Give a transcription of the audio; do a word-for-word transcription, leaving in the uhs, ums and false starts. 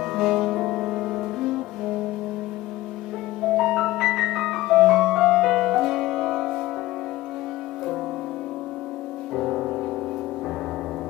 (no speech)